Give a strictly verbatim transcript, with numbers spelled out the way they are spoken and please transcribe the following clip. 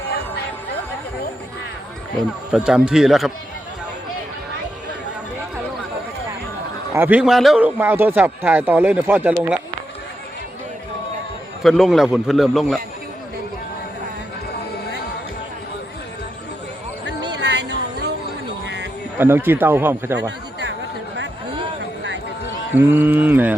โดนประจำที่แล้วครับ เอาพริกมาเร็วลูกมาเอาโทรศัพท์ถ่ายต่อเลยเดี๋ยวพ่อจะลงละ เพิ่นลงแล้วผลเพิ่นเริ่มลงแล้ว มันมีลายน้องลงมันนี่ฮะ อันน้องจีเต้าพร้อมเขาเจ้าวะ ที่ตาว่าถึงบ้านนี้เขาลายไปพุ่น อืมเนี่ย